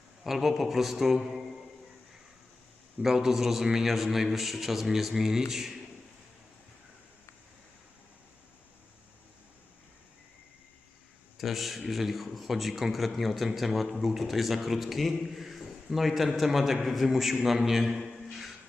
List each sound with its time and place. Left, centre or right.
0.3 s a man's voice: centre
3.0 s a man's voice: centre
11.3 s a man's voice: centre
18.1 s a sound: centre